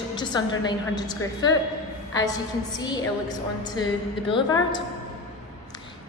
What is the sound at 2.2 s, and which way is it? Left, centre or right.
A woman's voice, centre.